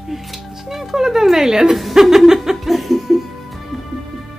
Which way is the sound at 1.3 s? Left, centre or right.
Centre.